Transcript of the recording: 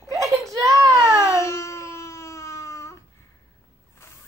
Good job.